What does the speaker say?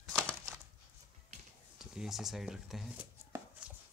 चलिए इसे साइड रखते हैं।